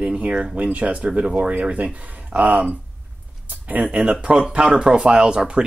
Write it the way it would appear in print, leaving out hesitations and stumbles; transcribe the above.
In here, Winchester, Vihtavuori, everything. And the powder profiles are pretty